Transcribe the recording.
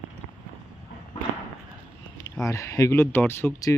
আর এগুলোর দর্শক যে